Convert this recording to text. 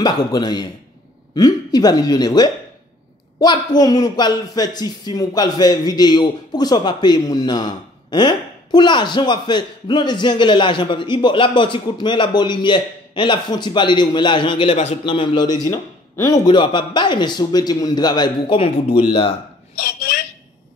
M pa konprann anyen. Humm li pa milyonè vre? Wap pran moun ou pral fè ti fim ou pral fè videyo poukisa ou pa peye moun nan? Hein? Pou lajan wap fè Blondedy an genlè lajan pa li baw lap baw ti kout men lap baw limyè hein lap fon ti pale de ou men lajan an genlè pa sot nan men Blondedy non. Humm ou gendwa pa bay men si ou mete moun travay pou ou kòman pou dwel la? Kòb mwen.